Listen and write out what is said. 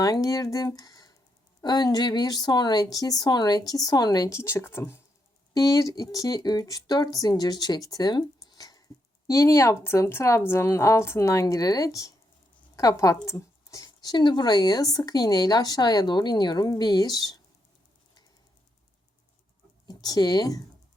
Girdim. Önce 1, sonra 2, sonra 2, sonra 2 çıktım. 1, 2, 3, 4 zincir çektim. Yeni yaptığım trabzanın altından girerek kapattım. Şimdi burayı sık iğne ile aşağıya doğru iniyorum. 1, 2,